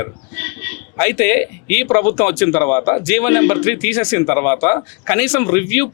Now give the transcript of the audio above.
అయితే ఈ ప్రభుత్వం వచ్చిన తర్వాత జీవో నెంబర్ 3 తీసేసిన తర్వాత కనీసం రివ్యూ